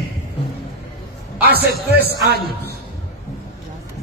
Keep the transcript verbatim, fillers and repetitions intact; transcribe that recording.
Hace tres años.